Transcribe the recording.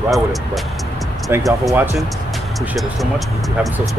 Ride with it. But thank y'all for watching. Appreciate it so much. If you haven't subscribed,